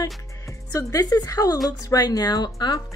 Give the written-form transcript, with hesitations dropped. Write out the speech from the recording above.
So this is how it looks right now after.